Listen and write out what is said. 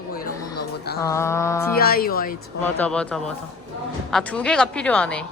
뭐 이런 건가 보다. 아. DIY처럼. 맞아. 아, 두 개가 필요하네.